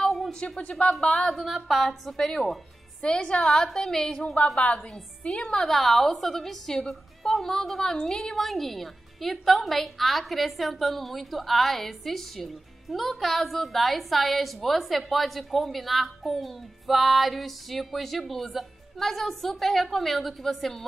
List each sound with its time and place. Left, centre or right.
0.6 s a woman's voice: left
1.3 s a woman's voice: centre
3.0 s a woman's voice: left
3.6 s a woman's voice: centre
4.6 s a woman's voice: left
5.6 s a woman's voice: centre